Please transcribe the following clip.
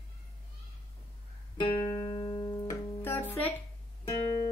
Third fret.